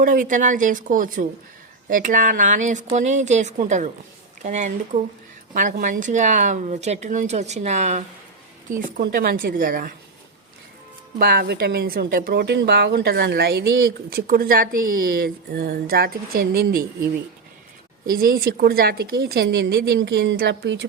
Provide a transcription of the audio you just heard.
కూడా విత్తనాలు చేసుకోవచ్చు. ఎట్లా నానేసుకొని చేసుకుంటారు. కానీ ఎందుకు మనకు మంచిగా చెట్టు నుంచి వచ్చిన తీసుకుంటే మంచిది కదా. బాగా విటమిన్స్ ఉంటాయి, ప్రోటీన్ బాగుంటుంది అందులో. ఇది చిక్కుడు జాతికి చెందింది. ఇది చిక్కుడు జాతికి చెందింది. దీనికి ఇంట్లో పీచు.